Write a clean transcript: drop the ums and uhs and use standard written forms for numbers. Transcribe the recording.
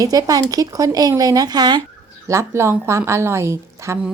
เจ๊ปานคิดค้นเองเลยนะคะ รับรองความอร่อยทำ